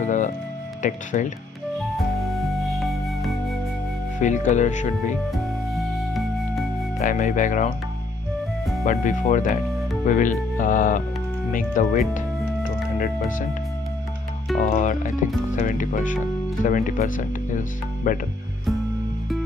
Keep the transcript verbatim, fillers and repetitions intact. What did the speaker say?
The text field. Fill color should be primary background, but before that we will uh, make the width to hundred percent, or I think seventy percent, seventy percent is better.